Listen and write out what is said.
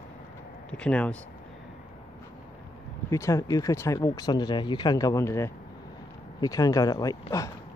The canals. You could take walks under there. You can go under there. You can go that way.